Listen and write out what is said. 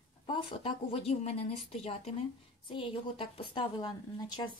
Паф отак у воді в мене не стоятиме. Це я його так поставила на час.